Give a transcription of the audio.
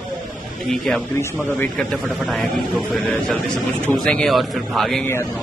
ठीक है, अब ग्रीष्मा का वेट करते हैं, फटाफट आएगी तो फिर जल्दी से कुछ ठूसेंगे और फिर भागेंगे यार।